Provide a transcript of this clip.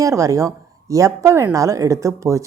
Year வரையும் எப்போ வேணாலும் எடுத்து.